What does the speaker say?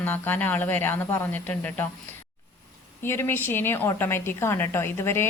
നന്നാക്കാൻ ആൾ വരാമെന്ന് പറഞ്ഞിട്ടുണ്ട് കേട്ടോ. ഈ ഒരു മെഷീന് ഓട്ടോമാറ്റിക് ആണ് കേട്ടോ. ഇതുവരെ